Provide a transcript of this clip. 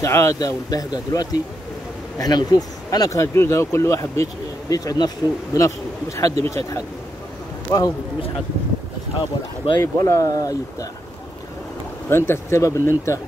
السعادة والبهجة. دلوقتي إحنا بنشوف، أنا كجوز اهو، كل واحد بيسعد نفسه بنفسه، مش حد بيسعد حد، واهو مش حد لا أصحاب ولا حبايب ولا اي بتاع. فانت السبب ان انت.